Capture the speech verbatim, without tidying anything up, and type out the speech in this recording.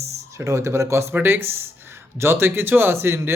সেটা হতে পারে কসমেটিক্স, যত কিছু আছে ইন্ডিয়া।